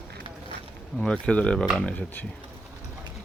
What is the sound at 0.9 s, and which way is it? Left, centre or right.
Speech, centre.